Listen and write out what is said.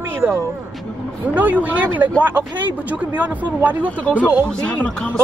Me though. You know you hear me. Like, why? Okay, but you can be on the phone. But why do you have to go so OD?